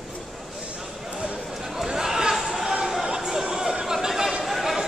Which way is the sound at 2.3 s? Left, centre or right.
Centre.